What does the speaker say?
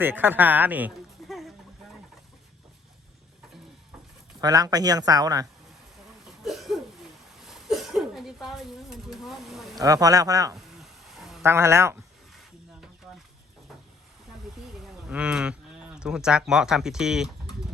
สกคาถานี่ ถอยหลังไปเฮียงเสาน่ะ อันนี้ป้าอยู่มันที่ห้องมัน เออ พอแล้ว พอแล้ว ตั้งไว้แล้ว ทำพิธีกันยัง ทุกจักเหมาะทำพิธี